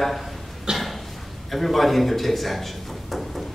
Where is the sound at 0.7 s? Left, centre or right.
Right.